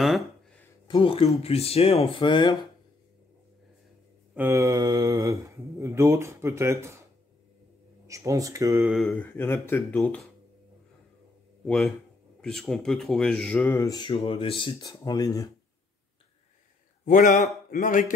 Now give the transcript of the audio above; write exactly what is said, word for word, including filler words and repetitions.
Pour que vous puissiez en faire euh, d'autres peut-être. Je pense qu'il y en a peut-être d'autres. Ouais, puisqu'on peut trouver ce jeu sur des sites en ligne. Voilà, Marie.